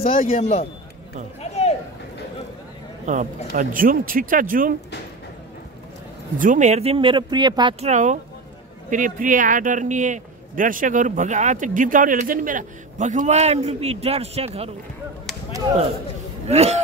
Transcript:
Game ल। जुम ठिक छ, जुम जुम हेरिदिउँ। मेरो प्रिय पात्र हो, प्रिय प्रिय आदरणीय दर्शकहरू, भगवान् गीत गाउनेहरूले चाहिँ मेरा भगवान रूपी दर्शकहरू।